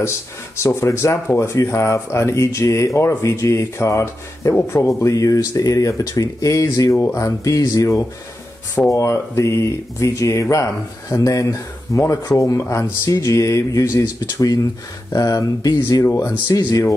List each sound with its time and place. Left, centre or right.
0.6 s speech: left
8.9 s speech: left
13.9 s speech: left
16.1 s speech: left
16.4 s speech: left